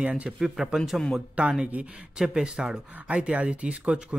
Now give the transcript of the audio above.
అని చెప్పి ప్రపంచం మొత్తానికి చెప్పేస్తాడు. అయితే అది తీసుకొచ్చుకుని.